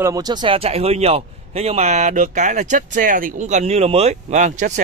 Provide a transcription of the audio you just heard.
Là một chiếc xe chạy hơi nhiều, thế nhưng mà được cái là chất xe thì cũng gần như là mới. Vâng, chất xe.